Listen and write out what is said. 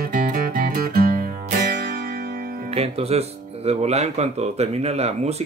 Ok, entonces de volada, en cuanto termina la música.